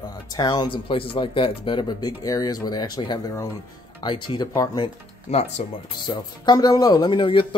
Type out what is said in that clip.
Towns and places like that, it's better, but big areas where they actually have their own IT department, not so much. So comment down below, let me know your